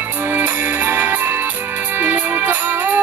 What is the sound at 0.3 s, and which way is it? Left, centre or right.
Music, right.